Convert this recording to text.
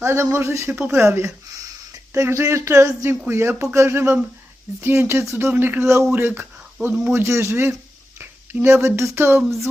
Ale może się poprawię. Także jeszcze raz dziękuję. Pokażę Wam zdjęcia cudownych laurek od młodzieży. I nawet dostałam.